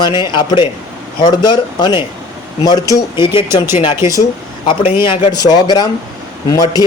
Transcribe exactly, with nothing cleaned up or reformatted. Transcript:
અને આપણે હળદર અને મરચું એક એક ચમચી નાખીશું. આપણે અહીં આગળ સો ગ્રામ મઠી.